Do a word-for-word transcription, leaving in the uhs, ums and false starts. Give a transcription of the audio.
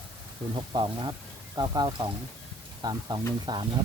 ศูนย์หกสอง นะครับ เก้าเก้าสอง สามสองหนึ่งสาม นะครับ